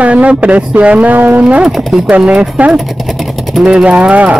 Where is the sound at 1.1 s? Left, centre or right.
Right.